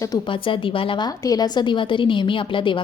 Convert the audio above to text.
तुपाचा दिवा लावा. तेलाचा दिवा तरी नेहमी आपल्या देवा.